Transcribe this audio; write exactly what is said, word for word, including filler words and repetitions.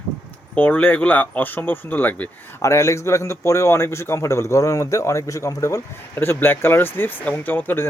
পরলে এগুলা অসম্ভব সুন্দর লাগবে। আর অ্যালেক্সগুলো কিন্তু পরেও অনেক বেশি কমফোর্টেবল, গরমের মধ্যে অনেক বেশি কমফোর্টেবল। এটা হচ্ছে ব্ল্যাক কালারের স্লিভস এবং চমৎকার ডিজাইন।